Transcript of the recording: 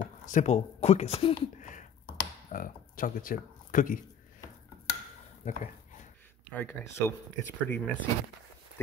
Simple, quickest chocolate chip cookie. Okay. Alright guys, so it's pretty messy.